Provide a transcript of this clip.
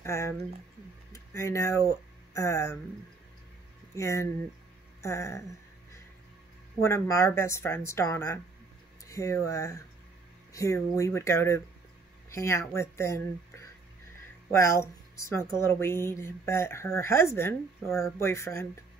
I know in one of our best friends, Donna, who we would go to hang out with and, well, smoke a little weed, but her husband or boyfriend,